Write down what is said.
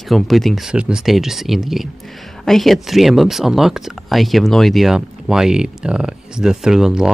Completing certain stages in the game. I had 3 emblems unlocked. I have no idea why is the third one